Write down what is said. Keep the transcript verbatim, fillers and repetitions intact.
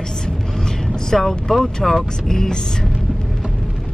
So Botox is